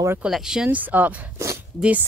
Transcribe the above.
Our collections of this.